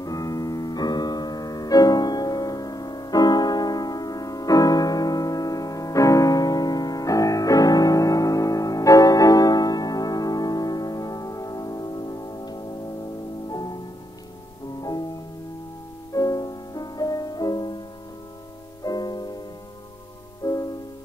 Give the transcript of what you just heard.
(no speech)